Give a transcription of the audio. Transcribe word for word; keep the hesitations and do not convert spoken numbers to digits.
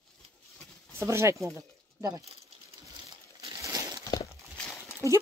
Соображать надо. Давай. Уйди.